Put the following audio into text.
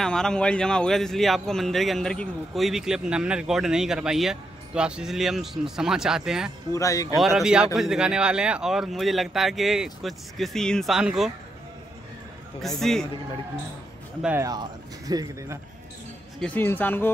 हमारा मोबाइल जमा हो गया, इसलिए आपको मंदिर के अंदर की कोई भी क्लिप हमने रिकॉर्ड नहीं कर पाई है, तो आप इसलिए हम क्षमा चाहते हैं। पूरा एक और अभी आप कुछ दिखाने वाले हैं, और मुझे लगता है कि कुछ किसी इंसान को तो किसी अबे यार देख लेना, किसी इंसान को।